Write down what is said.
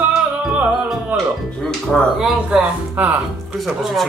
Ah, questa è la posizione.